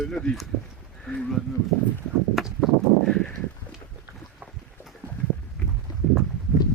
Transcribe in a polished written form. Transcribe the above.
Öyle değil. Umurlarına bak.